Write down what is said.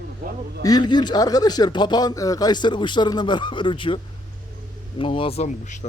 İlginç arkadaşlar, papağan Kayseri kuşlarıyla beraber uçuyor. Muazzam kuşlar.